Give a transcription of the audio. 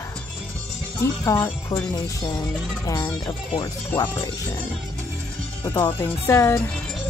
Deep thought, coordination, and of course, cooperation. With all things said,